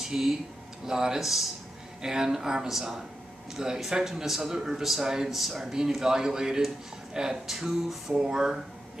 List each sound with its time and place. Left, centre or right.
0.0 s speech: centre
1.2 s a sound: centre
2.0 s speech: centre
6.0 s speech: centre
7.5 s a sound: centre
8.2 s speech: centre